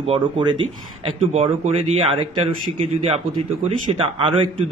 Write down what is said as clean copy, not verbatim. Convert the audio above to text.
বড় করে দিই, একটু বড় করে দিয়ে আরেকটা রশ্মিকে যদি আপতিত করি সেটা আরো একটু।